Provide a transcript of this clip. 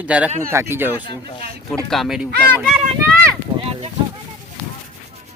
જરાક હું થાકી ગયો છું, થોડી કામેડી ઉતારવાની.